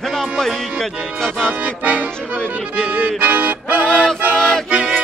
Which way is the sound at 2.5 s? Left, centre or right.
Right.